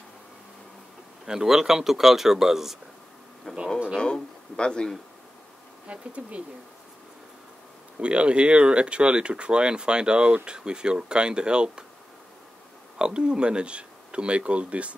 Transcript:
And welcome to Culture Buzz. Hello, hello. Buzzing. Happy to be here. We are here actually to try and find out, with your kind help, how do you manage to make all this